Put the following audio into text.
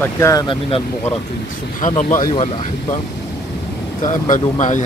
فكان من المغرقين. سبحان الله أيها الأحبة، تأملوا معي.